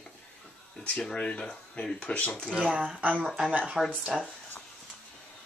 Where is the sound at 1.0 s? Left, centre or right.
Centre.